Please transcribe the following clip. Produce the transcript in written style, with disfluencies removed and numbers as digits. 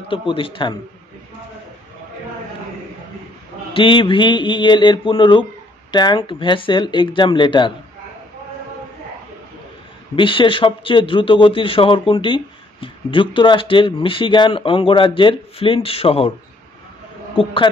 প্রতিষ্ঠান। TVEL এর পূর্ণরূপ tank vessel exam letter. বিশ্বের সবচেয়ে দ্রুতগতির শহর কোনটি? যুক্তরাষ্ট্রের মিশিগান অঙ্গরাজ্যের ফ্লিন্ট শহর। কুখ্যাত।